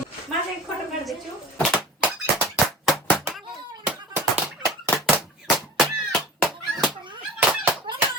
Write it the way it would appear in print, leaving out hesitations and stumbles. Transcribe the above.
माझा एक फोटो काढ दे.